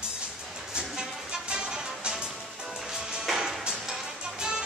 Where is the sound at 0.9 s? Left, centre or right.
Centre.